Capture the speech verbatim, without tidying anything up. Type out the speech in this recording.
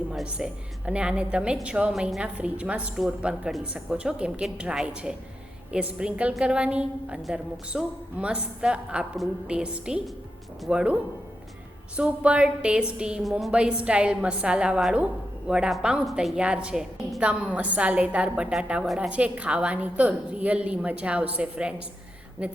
મળશે અને આને તમે છ મહિના ફ્રીજમાં સ્ટોર પણ કરી શકો છો, કેમ કે ડ્રાય છે. એ સ્પ્રિંકલ કરવાની, અંદર મૂકશું. મસ્ત આપણું tasty વડું, super tasty Mumbai style મસાલાવાળું vada pav તૈયાર છે. એકદમ મસાલેદાર બટાટા વડા છે, ખાવાની તો રિયલી મજા આવશે ફ્રેન્ડ્સ. અને.